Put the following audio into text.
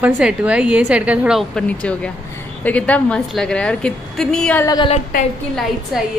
Set हुआ है, ये साइड का थोड़ा ऊपर नीचे हो गया, तो कितना मस्त लग रहा है। और कितनी अलग अलग टाइप की लाइट्स आई।